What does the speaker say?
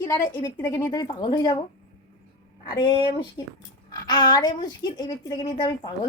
আরে এই ব্যক্তিটাকে নিয়ে তো আমি পাগল হয়ে যাবো। আরে মুশকিল, আরে মুশকিল, এই ব্যক্তিটাকে নিয়ে তো আমি পাগল।